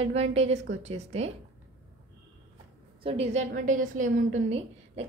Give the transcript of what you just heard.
అడ్వాంటేజెస్కి వచ్చేస్తే, సో డిసడ్వాంటేజెస్లో ఏముంటుంది, లైక్